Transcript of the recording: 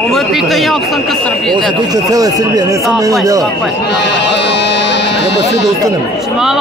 Ovo je pitanje opstanka Srbije. Ovo se tiče cele Srbije, ne samo jednog dela. Tako je. Treba svi da ustanemo. Malo.